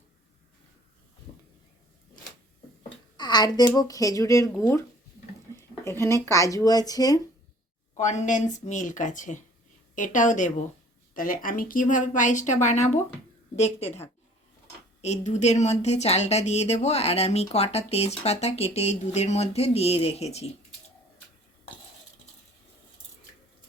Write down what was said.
আর দেব খেজুরের গুড়, এখানে কাজু আছে, কনডেন্স মিল্ক আছে, এটাও দেব। তাহলে আমি কিভাবে পায়েসটা বানাবো দেখতে থাক। এই দুধের মধ্যে চালটা দিয়ে দেব, আর আমি কটা তেজপাতা কেটে এই দুধের মধ্যে দিয়ে রেখেছি।